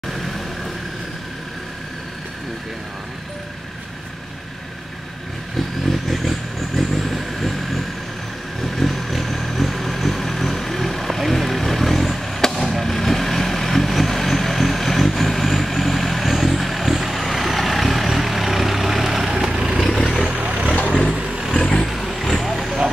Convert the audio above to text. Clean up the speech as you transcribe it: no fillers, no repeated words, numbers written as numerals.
මේ පේනවා. අයින් වෙන්න.